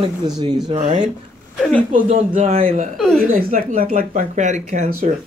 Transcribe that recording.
Disease, all right? People don't die. It's like not like pancreatic cancer.